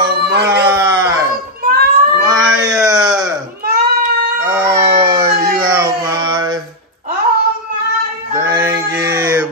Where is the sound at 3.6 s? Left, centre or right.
Right.